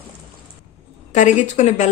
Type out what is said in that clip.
కరిగించుకున్న బెల్లం.